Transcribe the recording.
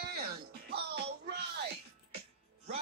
And all right.